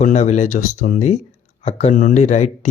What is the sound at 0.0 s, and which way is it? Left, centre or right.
Speech, left.